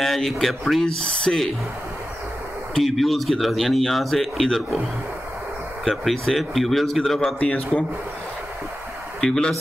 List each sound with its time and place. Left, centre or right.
0.0 s speech: centre
0.8 s speech: centre
2.8 s speech: centre
5.9 s speech: centre
7.3 s a man's voice: centre
9.2 s speech: centre